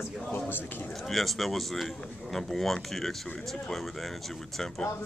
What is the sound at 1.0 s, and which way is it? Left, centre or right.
Speech, centre.